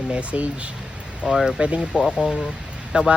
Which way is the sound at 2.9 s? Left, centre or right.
Right.